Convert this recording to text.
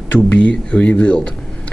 to be revealed.